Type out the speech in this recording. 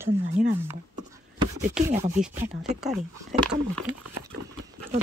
저는 아니라는 거. 느낌이 약간 비슷하다. 색깔이. 색감 느낌?